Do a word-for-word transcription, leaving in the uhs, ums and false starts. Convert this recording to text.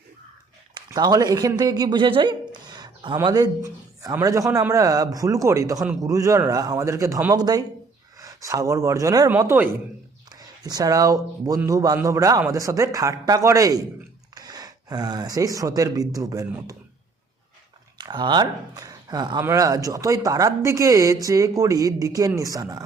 তাহলে এখান থেকে কি বোঝা যায়? আমাদের আমরা যখন আমরা ভুল করি, তখন গুরুজনরা আমাদেরকে ধমক দেয় সাগর গর্জনের মতোই। এছাড়াও বন্ধু বান্ধবরা আমাদের সাথে ঠাট্টা করে, হ্যাঁ, সেই স্রোতের বিদ্রুপের মতো। আর হ্যাঁ, আমরা যতই তারার দিকে চেয়ে করি দিকের নিশানা।